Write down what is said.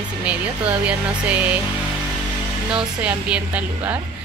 Y medio, todavía no se ambienta el lugar.